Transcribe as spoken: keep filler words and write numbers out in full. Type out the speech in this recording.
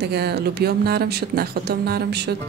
دیگه لوبیام نرم شد، نخودم نرم شد.